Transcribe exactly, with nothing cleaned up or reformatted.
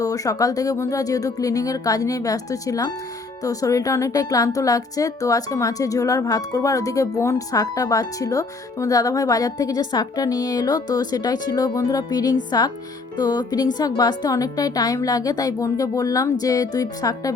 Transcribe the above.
তো সকাল থেকে বন্ধুরা যেহেতু ক্লিনিংয়ের কাজ নিয়ে ব্যস্ত ছিলাম, তো শরীরটা অনেকটাই ক্লান্ত লাগছে। তো আজকে মাছের ঝোল আর ভাত করবো। আর ওদিকে বোন শাকটা বাছছিল, তোমার দাদাভাই বাজার থেকে যে শাকটা নিয়ে এলো, তো সেটাই ছিল বন্ধুরা পিরিং শাক। তো পিরিং শাক বাছতে অনেকটাই টাইম লাগে, তাই বোনকে বললাম যে তুই শাকটা।